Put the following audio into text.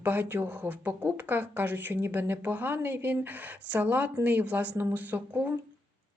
Багатьох в покупках кажуть, що ніби непоганий він, салатний, у власному соку.